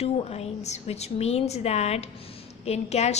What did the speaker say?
2 ions, which means that in calcium